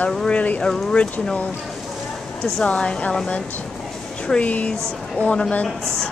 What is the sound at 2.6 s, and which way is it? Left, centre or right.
Speech, centre.